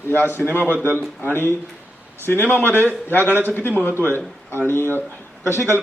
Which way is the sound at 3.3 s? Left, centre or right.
Right.